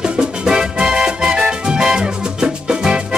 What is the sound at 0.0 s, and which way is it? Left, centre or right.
Music, centre.